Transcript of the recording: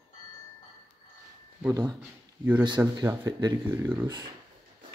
Burada yöresel kıyafetleri görüyoruz.